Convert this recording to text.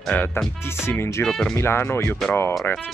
Tantissimi in giro per Milano. Io però, ragazzi,